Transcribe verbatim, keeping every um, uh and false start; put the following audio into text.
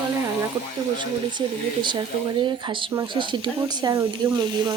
রান্না করতে বসে পড়েছি। এদিকে প্রেশার কুকারে খাসির মাংসের সিটি পড়ছে, আর ওইদিকে মুরগির মাংস।